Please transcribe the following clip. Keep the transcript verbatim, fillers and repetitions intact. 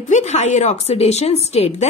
With higher oxidation state.